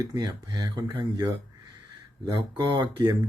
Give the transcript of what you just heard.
เนี่ยแพ้ค่อนข้างเยอะ แล้วก็เกม